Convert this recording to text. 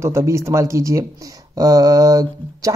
तो तभी इस्तेमाल कीजिए। चाहे।